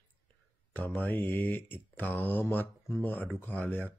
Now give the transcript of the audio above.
තමයි ඒ ඉතාමත්ම අඩු කාලයක්.